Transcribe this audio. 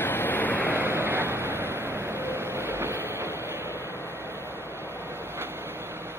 (no speech)